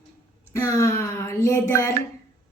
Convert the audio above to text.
Leather.